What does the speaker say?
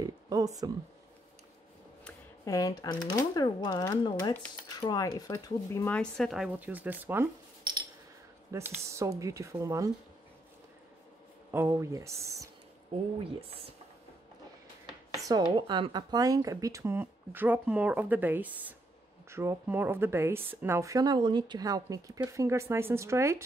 Awesome. And another one, let's try. If it would be my set, I would use this one. This is so beautiful one. Oh yes, oh yes. So I'm applying a bit, drop more of the base, drop more of the base. Now Fiona will need to help me. Keep your fingers nice and straight.